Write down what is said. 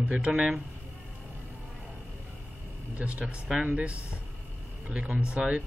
Computer name, just expand this, click on site.